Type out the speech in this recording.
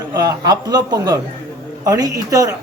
आपलो पंगड आनी इतर.